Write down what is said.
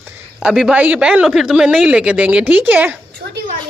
अभी भाई के पहन लो, फिर तुम्हें नहीं लेके देंगे, ठीक है? छोटी वाली।